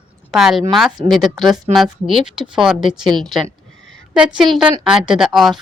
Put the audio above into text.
Palmas with Christmas gift for the children. The children at the